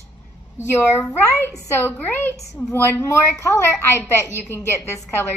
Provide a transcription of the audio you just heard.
You're right, so great. One more color. I bet you can get this color.